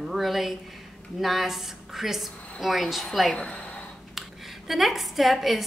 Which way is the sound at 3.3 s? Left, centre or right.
Centre.